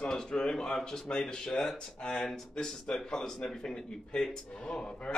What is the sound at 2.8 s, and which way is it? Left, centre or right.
Speech, centre.